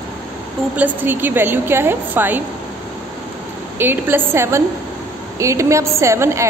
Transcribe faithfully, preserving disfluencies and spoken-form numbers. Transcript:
Two plus three की value क्या है? Five. Eight plus seven, eight में आप सेवन।